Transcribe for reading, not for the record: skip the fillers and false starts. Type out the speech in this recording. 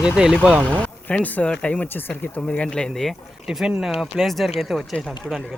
అయితే వెళ్ళిపోదాము friends. Time వచ్చేసరికి 9 గంటలైంది. టిఫిన్ ప్లేస్ దగ్గరికి అయితే వచ్చేసినాం. చూడండి.